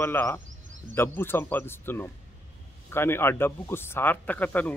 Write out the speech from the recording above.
వల్ల డబ్బు సంపాదిస్తున్నాం, కానీ ఆ డబ్బుకు సార్థకతను.